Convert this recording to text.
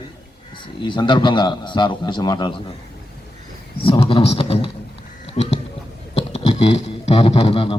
ఈ సందర్భంగా సార్ ఒక నిమిషం మాట్లాడాల్సి. సభకు నమస్కారం. పేరు పేరున.